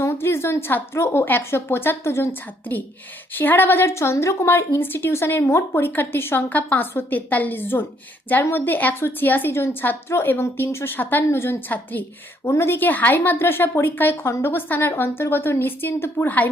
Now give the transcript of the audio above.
34 জন ছাত্র ও 175 জন ছাত্রী। সেহারাবাজার চন্দ্রকুমার ইনস্টিটিউশনের মোট পরীক্ষার্থীর সংখ্যা 543 জন, যার মধ্যে 186 জন ছাত্র এবং 357 জন ছাত্রী। অন্যদিকে হাই মাদ্রাসা পরীক্ষায় খণ্ডঘোষ থানার অন্তর্গত নিশ্চিন্তপুর হাই